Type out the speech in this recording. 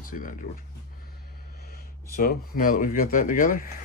See that, George? So now that we've got that together,